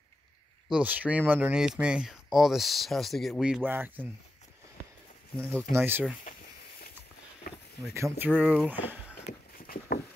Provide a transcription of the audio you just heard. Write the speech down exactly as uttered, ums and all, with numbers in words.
Little stream underneath me. All this has to get weed whacked and, and look nicer. We come through.